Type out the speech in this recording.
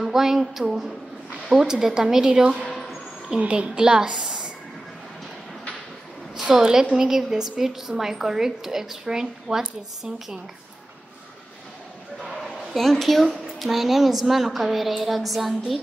I'm going to put the Tamiriro in the glass. So let me give the speech to my colleague to explain what is sinking. Thank you. My name is Mano Kabera Alexandre.